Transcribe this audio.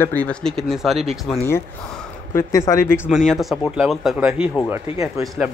Previously कितनी सारी Vicks बनी है, तो इतनी सारी विक्स बनी है तो सपोर्ट लेवल तगड़ा ही होगा, ठीक है। तो इसलिए।